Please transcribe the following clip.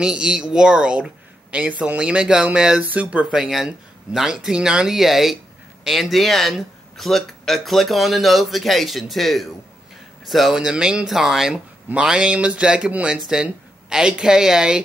Eat World and Selena Gomez Superfan 1998, and then click on the notification too. So in the meantime, my name is Jacob Winston, aka.